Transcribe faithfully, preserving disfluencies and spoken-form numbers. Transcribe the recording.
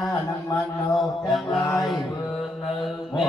និងមនុស្សទាំងឡាយ ធ្វើនៅ